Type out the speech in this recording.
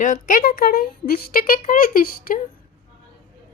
কেডা করে দুষ্টু, কে করে দুষ্টু?